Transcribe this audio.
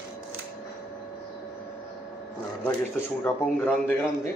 La verdad que este es un capón grande, grande.